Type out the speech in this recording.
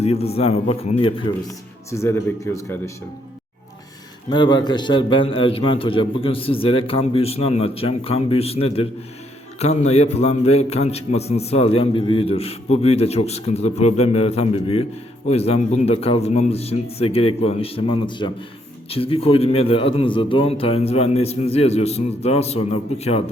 Yıldızname bakımını yapıyoruz. Sizleri de bekliyoruz kardeşlerim. Merhaba arkadaşlar, ben Ercüment Hoca. Bugün sizlere kan büyüsünü anlatacağım. Kan büyüsü nedir? Kanla yapılan ve kan çıkmasını sağlayan bir büyüdür. Bu büyü de çok sıkıntılı, problem yaratan bir büyü. O yüzden bunu da kaldırmamız için size gerekli olan işlemi anlatacağım. Çizgi koyduğum yerde adınızı, doğum tarihinizi ve anne isminizi yazıyorsunuz. Daha sonra bu kağıdı